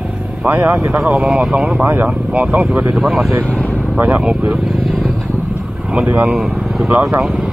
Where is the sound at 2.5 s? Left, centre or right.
Right.